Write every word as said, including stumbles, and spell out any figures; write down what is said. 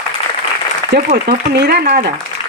చెప్పు, తప్పు నీదా నాదా?